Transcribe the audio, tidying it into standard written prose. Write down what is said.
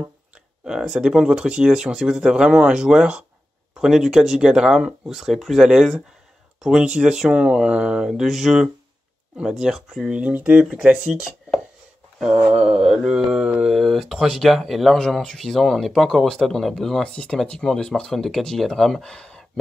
Ça dépend de votre utilisation. Si vous êtes vraiment un joueur, prenez du 4 Go de RAM, vous serez plus à l'aise. Pour une utilisation de jeu, on va dire plus limitée, plus classique, le 3 Go est largement suffisant. On n'en est pas encore au stade où on a besoin systématiquement de smartphones de 4 Go de RAM.